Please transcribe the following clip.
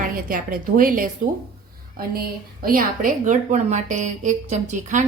પાણીથી આપણે ધોઈ લેશું. અને અહીંયા આપણે ગળપણ માટે 1 ચમચી ખાંડ.